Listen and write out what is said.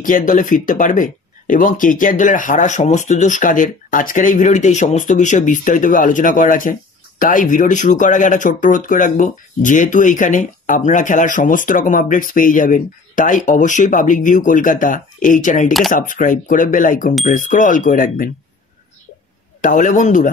KKR দলে ফিরতে পারবে এবং কেকেআর দলের হারা সমস্ত দোষ কাদের? আজকের এই ভিডিওটিতে এই সমস্ত বিষয়ে বিস্তারিতভাবে আলোচনা করার আছে। তাই ভিডিওটি শুরু করার আগে একটা ছোট্ট অনুরোধ করে রাখবো, যেহেতু এইখানে আপনারা খেলার সমস্ত রকম আপডেটস পেয়ে যাবেন, তাই অবশ্যই পাবলিক ভিউ কলকাতা এই চ্যানেলটিকে সাবস্ক্রাইব করে bell icon press করে অল করে রাখবেন। তাহলে বন্ধুরা,